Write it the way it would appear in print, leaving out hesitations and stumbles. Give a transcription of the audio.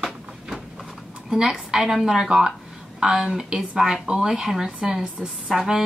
The next item that I got is by Ole Henriksen, and it's the 7